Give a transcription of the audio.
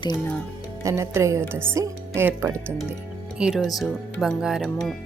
ధనత్రయోదశి ఏర్పడుతుంది. ఈరోజు బంగారము,